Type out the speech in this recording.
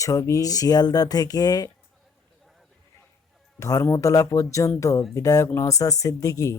ছবি শিয়ালদা থেকে ধর্মতলা পর্যন্ত বিধায়ক নওশাদ সিদ্দিকী।